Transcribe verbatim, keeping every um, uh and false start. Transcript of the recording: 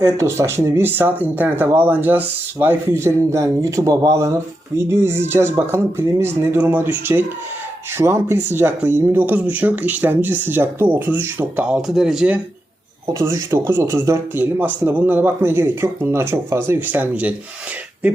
Evet dostlar, şimdi bir saat internete bağlanacağız. Wi-Fi üzerinden YouTube'a bağlanıp video izleyeceğiz. Bakalım pilimiz ne duruma düşecek. Şu an pil sıcaklığı yirmi dokuz buçuk, işlemci sıcaklığı otuz üç nokta altı derece. otuz üç dokuz, otuz dört diyelim. Aslında bunlara bakmaya gerek yok. Bunlar çok fazla yükselmeyecek. Ve